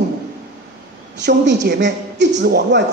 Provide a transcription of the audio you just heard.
兄弟姐妹一直往外。